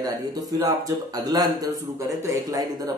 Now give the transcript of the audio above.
आ रही है, तो फिर आप जब अगला अंतर शुरू करें तो एक लाइन इधर।